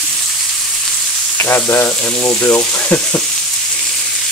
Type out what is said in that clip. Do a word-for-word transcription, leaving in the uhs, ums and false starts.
Add that and a little dill.